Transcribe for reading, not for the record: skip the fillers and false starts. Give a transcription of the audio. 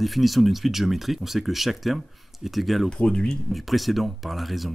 Définition d'une suite géométrique, on sait que chaque terme est égal au produit du précédent par la raison.